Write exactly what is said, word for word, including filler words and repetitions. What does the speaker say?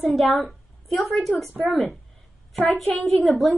And down. Feel free to experiment. Try changing the blink.